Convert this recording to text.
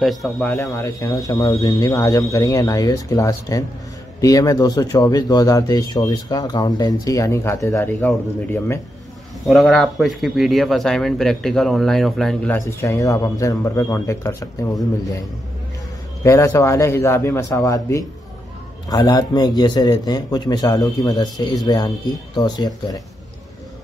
इस्तकबाल है हमारे चैनल शमा उर्दू हिंदी में। आज हम करेंगे NIOS class 10 TMA 224 2023-24 का अकाउंटेंसी यानी खातेदारी का उर्दू मीडियम में। और अगर आपको इसकी PDF, assignment, practical, online offline classes चाहिए तो आप हमसे नंबर पर कांटेक्ट कर सकते हैं, वो भी मिल जाएंगे। पहला सवाल है, हिसाबी मसावात भी हालात में एक जैसे रहते हैं, कुछ मिसालों की मदद से इस बयान की तौसीक़ करें।